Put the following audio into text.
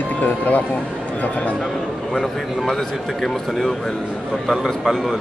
De trabajo en San Fernando. Bueno, nomás decirte que hemos tenido el total respaldo del